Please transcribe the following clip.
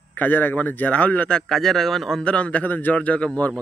काजर राघवानी जरावल जाता, काजर राघवानी अंदर अंदर देखत जर जर के मर।